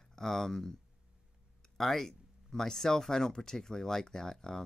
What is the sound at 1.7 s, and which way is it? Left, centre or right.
Speech, centre.